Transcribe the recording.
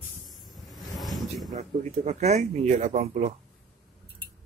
Ringgit berapa kita pakai? Ringgit 80.